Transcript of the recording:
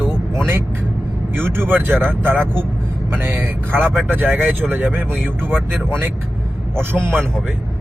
অনেক ইউটিউবার যারা, তারা খুব মানে খারাপ একটা জায়গায় চলে যাবে এবং ইউটিউবারদের অনেক অসম্মান হবে।